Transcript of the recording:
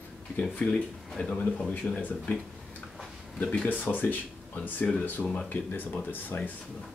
You can feel it. Abdominal palpation has the biggest sausage on sale in the supermarket. That's about the size.